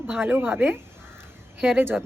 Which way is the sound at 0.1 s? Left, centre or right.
Right.